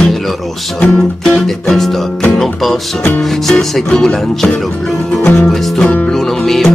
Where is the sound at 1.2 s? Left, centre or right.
Centre.